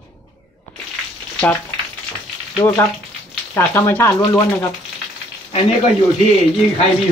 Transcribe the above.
ครับ ดูครับ จากธรรมชาติล้วนๆนะครับ อันนี้ก็อยู่ที่ยิ่งใครมี